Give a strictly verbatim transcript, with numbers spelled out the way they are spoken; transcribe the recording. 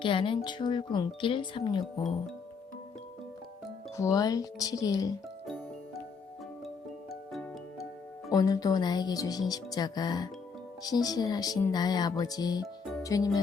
함께하는 출근길 삼육오 구월 칠일. 오늘도 나에게 주신 십자가, 신실하신 나의 아버지 주님의.